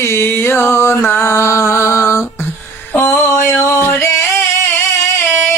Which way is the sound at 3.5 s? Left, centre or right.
Left.